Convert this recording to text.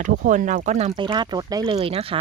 ทุกคนเราก็นำไปราดรถได้เลยนะคะ